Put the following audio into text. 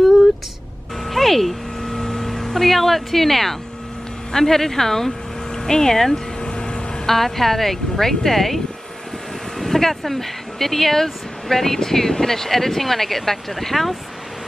Hey, what are y'all up to now? I'm headed home and I've had a great day. I got some videos ready to finish editing when I get back to the house.